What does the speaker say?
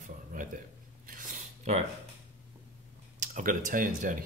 Right there. All right. I've got Italians down